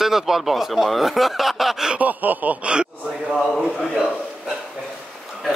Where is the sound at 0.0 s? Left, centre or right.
Centre.